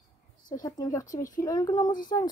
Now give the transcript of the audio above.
So, ich habe nämlich auch ziemlich viel Öl genommen, muss ich sagen.